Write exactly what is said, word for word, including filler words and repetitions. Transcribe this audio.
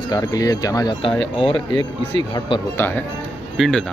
संस्कार के लिए जाना जाता है और एक इसी घाट पर होता है पिंडदान।